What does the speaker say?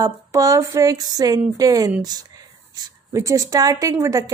A perfect sentence which is starting with a